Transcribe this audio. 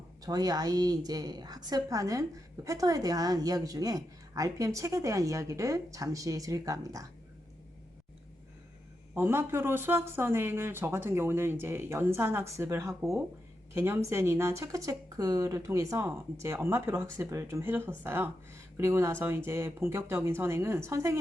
저희 아이 이제 학습하는 그 패턴에 대한 이야기 중에 RPM 책에 대한 이야기를 잠시 드릴까 합니다. 엄마표로 수학 선행을 저 같은 경우는 이제 연산학습을 하고 개념센이나 체크체크를 통해서 이제 엄마표로 학습을 좀 해줬었어요. 그리고 나서 이제 본격적인 선행은 선생님.